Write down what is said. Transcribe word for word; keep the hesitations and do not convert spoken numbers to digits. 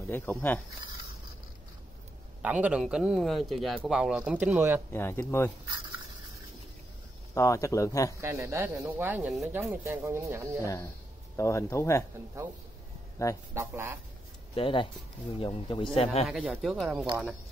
Đế khủng ha. Tổng cái đường kính chiều dài của bầu là cũng chín mươi anh. Dạ, chín mươi. To chất lượng ha. Cây này đế thì nó quá nhìn nó giống như trang con nhện nhện vậy. À, to hình thú ha. Hình thú. Đây. Độc lạ. Đế đây, dùng cho bị xem ha. Hai cái giò trước ở trong quà nè.